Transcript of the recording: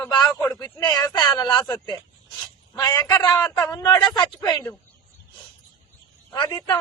బావ కొడుకు ఇట్నే వ్యవసాయాల లాస్ వస్తే మా వెంకట్రావు అంతా ఉన్నోడే చచ్చిపోయిండు. అది.